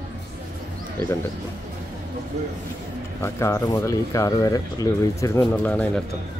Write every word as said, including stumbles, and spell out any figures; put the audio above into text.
ഇതുണ്ട്. ആ കാറ് മുതൽ ഈ കാറ് വരെ പുള്ളി ഉപയോഗിച്ചിരുന്നു എന്നുള്ളതാണ് അതിന്റെ അർത്ഥം.